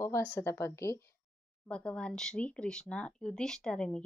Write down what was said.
ಉಪವಾಸದ ಬಗ್ಗೆ ಭಗವಾನ್ ಶ್ರೀಕೃಷ್ಣ ಯುಧಿಷ್ಠಿರನಿಗೆ.